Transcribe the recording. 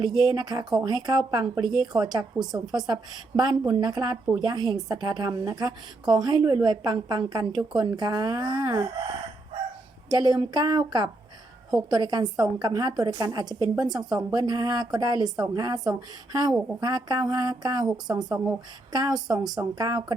ริเย่นะคะ ขอให้เข้าปังปริเย่ขอจากปู่สมฟซับบ้านบุญนคราชปู่ย่าแห่งสัทธาธรรมนะคะ ขอให้รวยๆปังๆกันทุกคนค่ะ อย่าลืม 9 กับ 6 ตัวเดียวกัน 2 กับ 5 ตัวเดียวกันอาจจะเป็นเบิ้ล22 เบิ้ล55 ก็ได้หรือ 2 5 2 5 6 6 5 9 5 9 6 2 2 6 9 2 2 9 ก็